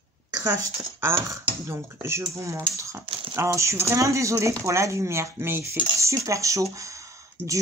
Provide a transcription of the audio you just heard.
Craft Art. Donc, je vous montre. Alors, je suis vraiment désolée pour la lumière, mais il fait super chaud. Du